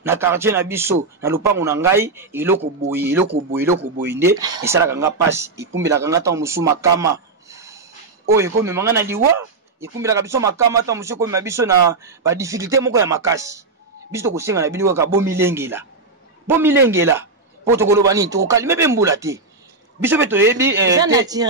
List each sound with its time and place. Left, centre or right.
0.0 s speech: centre